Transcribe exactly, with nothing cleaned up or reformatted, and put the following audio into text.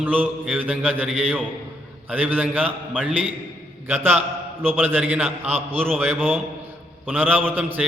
లో ఏ విధంగా జరిగాయో అదేవిధంగా మళ్ళీ గత లోపల జరిగిన ఆ పూర్వ వైభవం పునరావృతం చే.